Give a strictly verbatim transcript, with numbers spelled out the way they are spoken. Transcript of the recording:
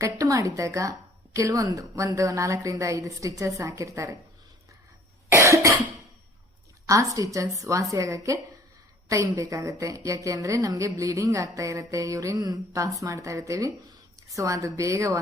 Cut ಮಾಡಿದ್ದಾಗ ಕೆಲವೊಂದು ಒಂದು ನಾಲ್ಕರಿಂದ ಐದು ಸ್ಟಿಚಸ್ ಹಾಕಿರ್ತಾರೆ. ಆ ಸ್ಟಿಚಸ್ ವಾಸಿ ಆಗಕ್ಕೆ ಟೈಮ್ ಬೇಕಾಗುತ್ತೆ. ಯಾಕೆಂದ್ರೆ ನಮಗೆ ಬ್ಲೀಡಿಂಗ್ ಆಗ್ತಾ ಇರುತ್ತೆ, ಯೂರಿನ್ ಪಾಸ್ ಮಾಡ್ತಾ ಇರ್ತೀವಿ. ಸೊ ಅದು ಬೇಗ.